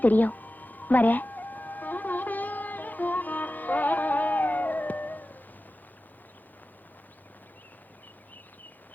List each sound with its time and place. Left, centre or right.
0.0 s music: left